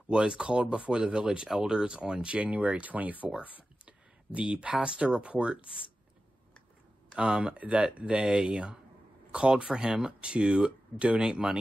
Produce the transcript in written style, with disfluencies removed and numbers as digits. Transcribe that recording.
Was called before the village elders on January 24th. The pastor reports that they called for him to donate money.